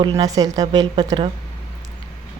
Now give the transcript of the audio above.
फूल नसेल तर बेलपत्र.